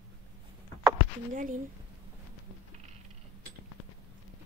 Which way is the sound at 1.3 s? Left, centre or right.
Right.